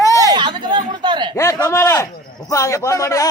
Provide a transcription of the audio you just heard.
அதுக்கு தான் கொடுத்தாரு. ஏ கோமாள, போமாடியா.